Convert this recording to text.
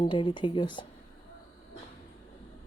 Ready થઈ ગયો છે.